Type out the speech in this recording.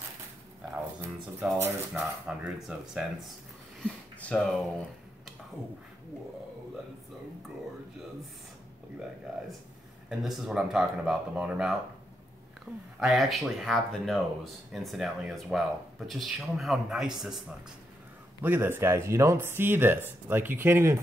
Thousands of dollars, not hundreds of cents. So, oh, whoa, that is so gorgeous. Look at that, guys. And this is what I'm talking about, the motor mount. Cool. I actually have the nose, incidentally, as well. But just show them how nice this looks. Look at this, guys. You don't see this. Like, you can't even